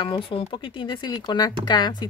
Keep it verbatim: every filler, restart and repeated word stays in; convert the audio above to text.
Un poquitín de silicona casi.